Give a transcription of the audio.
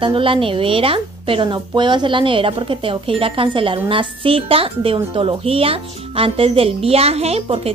La nevera, pero no puedo hacer la nevera porque tengo que ir a cancelar una cita de odontología antes del viaje, porque